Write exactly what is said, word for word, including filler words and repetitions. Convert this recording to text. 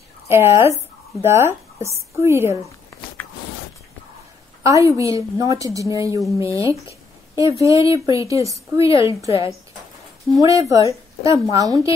As the squirrel. I will not deny you make a very pretty squirrel track. Moreover, the mountain.